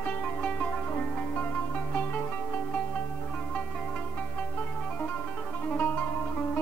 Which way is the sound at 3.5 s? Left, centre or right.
Centre.